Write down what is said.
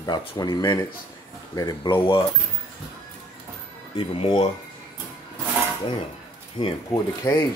About 20 minutes. Let it blow up even more. Damn, he ain't pulled the cage.